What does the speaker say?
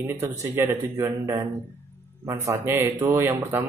Ini tentu saja ada tujuan dan manfaatnya, yaitu yang pertama